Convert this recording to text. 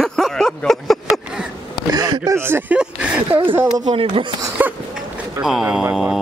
All right, I'm going. That was hella funny, bro. Aww.